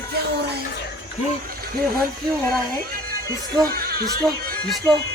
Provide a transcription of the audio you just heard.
क्या हो रहा है? ये बंद क्यों हो रहा है? इसको इसको इसको.